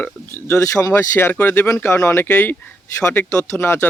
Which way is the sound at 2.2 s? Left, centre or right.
Left.